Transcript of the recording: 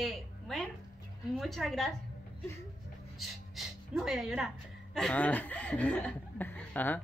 Bueno, muchas gracias. No voy a llorar. Ah. Ajá.